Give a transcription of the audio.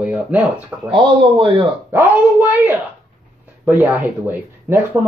Way up. Now it's crap. All the way up. All the way up. But yeah, I hate the wave. Next promotion.